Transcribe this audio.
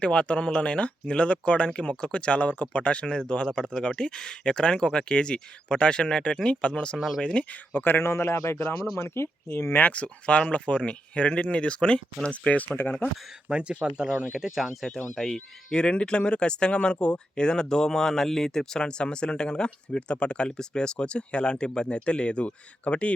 వాతావరణంలోనైనా నిలదొక్కుకోవడానికి మొక్కకు చాలా వరకు పొటాషియం అనేది దోహదపడుతుంది. కాబట్టి ఎకరానికి 1 కేజీ పొటాషియం నైట్రేట్ని 13-045ని ఒక 250 గ్రాములు మనకి ఈ మ్యాక్స్ ఫార్ములా 4ని రెండింటిని తీసుకొని మనం స్ప్రే చేసుకుంటే కనుక మంచి ఫలితాలు రావడానికి అయితే ఛాన్స్ అయితే ఉంటాయి. ఈ రెండిట్లో మీరు ఖచ్చితంగా మనకు ఏదైనా దోమ, నల్లి, త్రిప్స్ లాంటి సమస్యలు ఉంటే కనుక వీటితో పాటు కలిపి స్ప్రే చేసుకోవచ్చు, ఎలాంటి ఇబ్బంది అయితే లేదు. కాబట్టి.